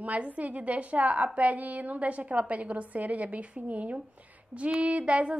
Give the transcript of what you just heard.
Mas assim, ele deixa a pele, não deixa aquela pele grosseira, ele é bem fininho. De 10 a